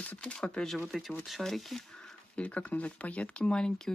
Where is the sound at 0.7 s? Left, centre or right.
Centre.